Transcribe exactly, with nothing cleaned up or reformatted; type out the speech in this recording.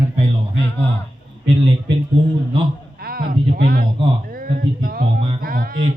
ท่านไปหล่อให้ก็เป็นเหล็กเป็นปูนเนาะท่านที่จะไปหล่อก็ท่านที่ติดต่อมาก็ออกเอง